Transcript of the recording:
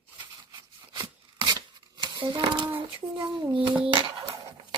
짜잔, 충전기.